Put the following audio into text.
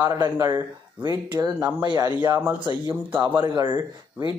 காரணங்கள், வீட்டில் நம்மை அறியாமல் செய்யும் தவறுகள்.